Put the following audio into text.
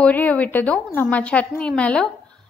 பொரிய விட்டதும் நம்ம சட்னி மேலே.